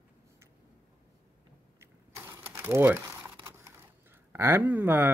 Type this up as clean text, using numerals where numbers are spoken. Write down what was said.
Boy, I'm